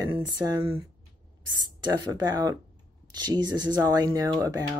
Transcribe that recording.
And some stuff about Jesus is all I know about.